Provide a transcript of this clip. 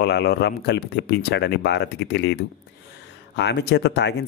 రమ్ కలిపి తెప్పించాడని భారతికి తెలియదు. ఆమె చేత తాగించ.